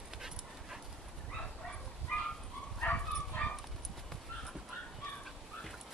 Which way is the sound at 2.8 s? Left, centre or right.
Left.